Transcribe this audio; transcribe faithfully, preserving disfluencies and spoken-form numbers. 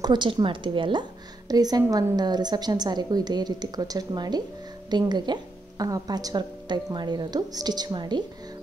Crochet ಮಾಡ್ತೀವಿ ಅಲ್ಲ, recent ಒಂದು ರಿಸೆಪ್ಷನ್ ಸ್ಯಾರಿಗೂ ಇದೇ ರೀತಿ ಕ್ರೋಚೆಟ್ ಮಾಡಿ ರಿಂಗ್ಗೆ patch work type ಮಾಡಿರೋದು, ಸ್ಟಿಚ್ ಮಾಡಿ.